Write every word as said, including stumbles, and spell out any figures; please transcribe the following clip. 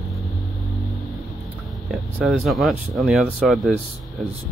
Yep, so there's not much. On the other side there's, there's